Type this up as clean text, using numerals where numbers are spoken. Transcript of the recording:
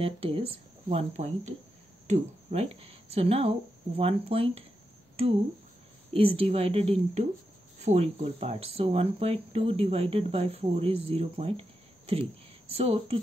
That is 1.2, right? So now 1.2 is divided into 4 equal parts. So 1.2 divided by 4 is 0.3. So to